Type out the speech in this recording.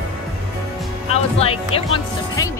I was like, it wants to pay me.